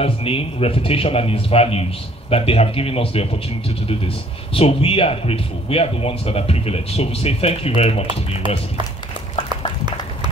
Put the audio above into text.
Name, reputation, and his values that they have given us the opportunity to do this. So we are grateful. We are the ones that are privileged. So we say thank you very much to the university.